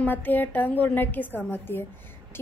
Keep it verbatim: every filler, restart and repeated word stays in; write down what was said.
आते हैं, टंग और नेक किस काम आती है।